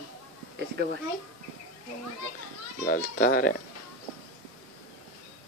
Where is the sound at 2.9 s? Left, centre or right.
Left.